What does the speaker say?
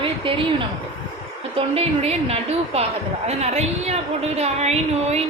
தெரியும் நமக்கு. தொண்டையினுடைய நடு பாகத்தில் அதை நிறையா போட்டுக்கிட்டு ஐன் ஓயின்.